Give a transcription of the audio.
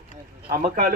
అమ్మకాలు.